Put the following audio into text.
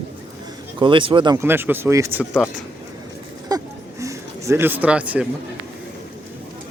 Колись видам книжку своїх цитат. З ілюстраціями.